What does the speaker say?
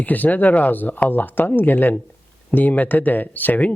İkisine de razı. Allah'tan gelen nimete de sevinç.